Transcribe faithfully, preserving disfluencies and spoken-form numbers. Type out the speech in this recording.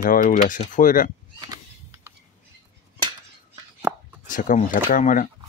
La válvula hacia afuera, sacamos la cámara.